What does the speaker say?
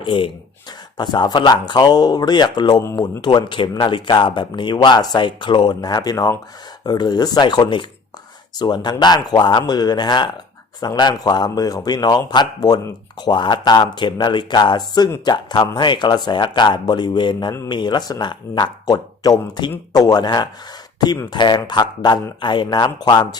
เอง ภาษาฝรั่งเขาเรียกลมหมุนทวนเข็มนาฬิกาแบบนี้ว่าไซโคลนนะฮะพี่น้องหรือไซโคลนิก ส่วนทางด้านขวามือนะฮะทางด้านขวามือของพี่น้องพัดวนขวาตามเข็มนาฬิกา ซึ่งจะทำให้กระแสอากาศบริเวณนั้นมีลักษณะหนักกดจมทิ้งตัวนะฮะ ทิ่มแทงผลักดันไอน้ำความ